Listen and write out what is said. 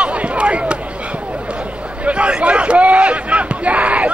Yes!